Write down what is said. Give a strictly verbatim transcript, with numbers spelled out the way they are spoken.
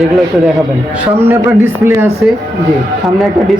এগুলো একটু দেখাবেন। সামনে আপনার ডিসপ্লে আছে। জি, সামনে একটা।